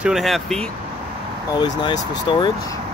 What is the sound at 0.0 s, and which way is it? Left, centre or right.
Speech, centre.